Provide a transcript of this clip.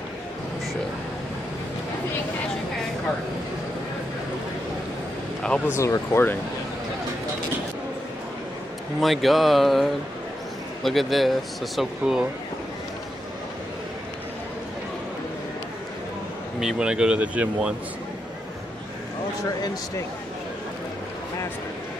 Oh shit. I hope this is recording. Oh my god. Look at this. That's so cool. Me when I go to the gym once. Ultra Instinct. Master.